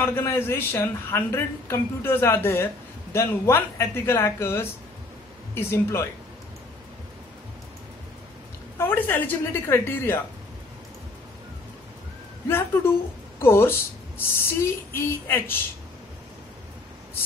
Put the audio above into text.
Organization 100 computers are there, then one ethical hackers is employed. Now what is eligibility criteria? You have to do course CEH.